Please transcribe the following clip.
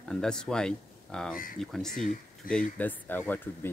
And that's why you can see today that's what we've been.